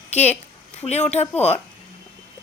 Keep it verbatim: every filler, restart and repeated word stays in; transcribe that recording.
Cake ফুলে ওঠার পর।